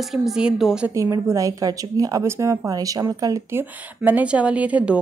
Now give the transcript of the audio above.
इसकी मज़ीद 2 से 3 मिनट भुनाई कर चुकी हूँ। अब इसमें मैं पानी शामिल कर लेती हूँ। मैंने चावल लिए थे 2।